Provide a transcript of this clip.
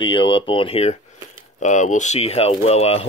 Video up on here. We'll see how well I